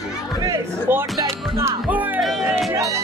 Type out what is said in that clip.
Fortnite.